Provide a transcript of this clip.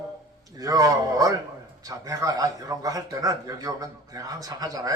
열. 자, 내가 이런 거 할 때는 여기 오면 내가 항상 하잖아요.